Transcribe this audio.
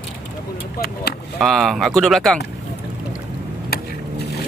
Aku duduk depan, bawah. Ah, aku duduk belakang.